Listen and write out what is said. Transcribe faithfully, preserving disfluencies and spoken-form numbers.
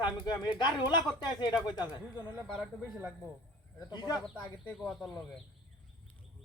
আমি কই আমি গাড়ি ওলা করতে আছে এটা কইতাছে। দুজন হলে ভাড়া একটু বেশি লাগবো, এটা তো কি যা- কথাবার্তা আগে থেকে কোয়া তোর লগে।